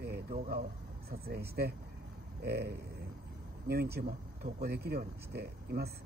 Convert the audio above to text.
動画を撮影して、入院中も投稿できるようにしています。